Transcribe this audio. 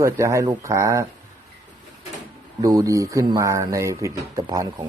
พื่อจะให้ลูกค้า ดูดีขึ้นมาในผลิตภัณฑ์ของ